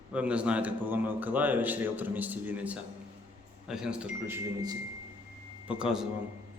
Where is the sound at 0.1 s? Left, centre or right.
Centre.